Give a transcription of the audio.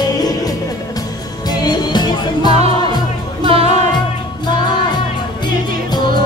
This is my, my, my beautiful.